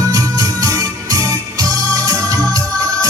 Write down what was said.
(no speech)